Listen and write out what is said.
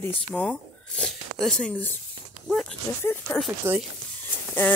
Small. This thing works, it fits perfectly. And